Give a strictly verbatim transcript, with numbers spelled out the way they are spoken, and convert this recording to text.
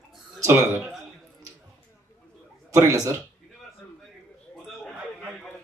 சொல்லுங்க சார். புரியல சார்.